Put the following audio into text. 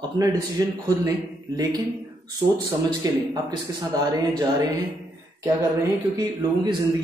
अपना डिसीजन खुद लें, लेकिन सोच समझ के लें। आप किसके साथ आ रहे हैं, जा रहे हैं, क्या कर रहे हैं, क्योंकि लोगों की ज़िंदगी।